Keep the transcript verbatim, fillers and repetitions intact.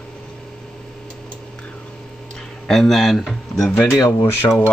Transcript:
And then the video will show up.